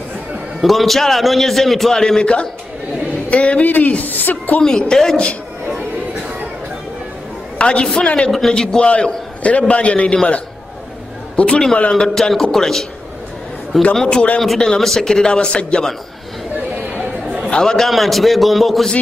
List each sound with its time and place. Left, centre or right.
0.6 s a man's voice: centre; by 3.6 s left
3.6 s a woman's voice: left
4.6 s speech: centre
7.5 s a man's voice: left
8.3 s speech: centre
8.8 s a man's voice: left
11.3 s a man's voice: left
11.9 s speech: centre
14.0 s a man's voice: left
14.6 s speech: centre
17.5 s a man's voice: centre
17.8 s a man's voice: centre